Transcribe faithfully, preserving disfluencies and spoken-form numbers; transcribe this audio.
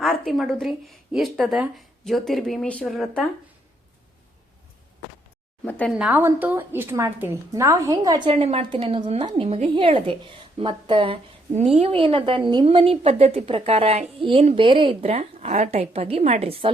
ಆರತಿ ಮಾಡೋದ್ರಿ. ಇಷ್ಟದ ಜ್ಯೋತಿರ್ಭೀಮೇಶ್ವರ ವ್ರತ. ಮತ್ತು ನಾವಂತೂ ಇಷ್ಟು ಮಾಡ್ತೀವಿ. ನಾವು ಹೆಂಗೆ ಆಚರಣೆ ಮಾಡ್ತೀನಿ ಅನ್ನೋದನ್ನ ನಿಮಗೆ ಹೇಳಿದೆ. ಮತ್ತು ನೀವೇನದ ನಿಮ್ಮನೆ ಪದ್ಧತಿ ಪ್ರಕಾರ ಏನು ಬೇರೆ ಇದ್ರ ಆ ಟೈಪಾಗಿ ಮಾಡ್ರಿ. ಸ್ವಲ್ಪ.